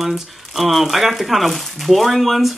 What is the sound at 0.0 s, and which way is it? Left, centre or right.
Speech, centre.